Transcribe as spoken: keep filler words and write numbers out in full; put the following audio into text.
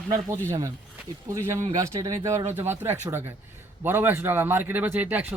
আপনার পঁচিশ M M, এই পঁচিশ এম এম গাছটা এটা নিতে পারবেন হচ্ছে মাত্র একশো টাকায়, বরাবর একশো টাকা। মার্কেটে বেচে এটা একশো।